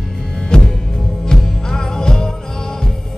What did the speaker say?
I wanna.